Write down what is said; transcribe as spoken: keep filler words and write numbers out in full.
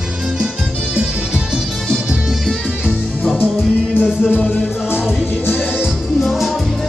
Norine, zlore, norine, norine.